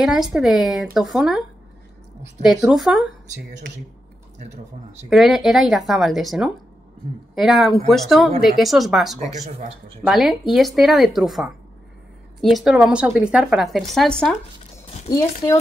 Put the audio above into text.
Era este de tofona, Ostras. De trufa. Sí, eso sí, el trofona, sí. Pero era Irazábal de ese, ¿no? Era un puesto de quesos vascos. De quesos vascos, ¿vale? Y este era de trufa. Y esto lo vamos a utilizar para hacer salsa. Y este